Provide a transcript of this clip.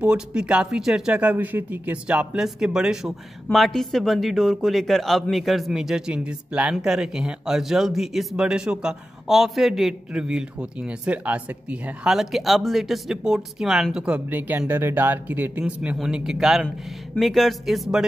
Reports भी काफ़ी चर्चा का विषय थी कि स्टार प्लस के बड़े शो माटी से बंधी डोर को लेकर अब makers major changes plan कर रहे हैं और जल्द ही इस बड़े शो का of air date revealed होती नजर आ सकती है। हालांकि अब लेटेस्ट रिपोर्ट्स की मानें तो खबरें के अंडर रडार की रेटिंग्स में होने के कारण मेकर्स इस बड़े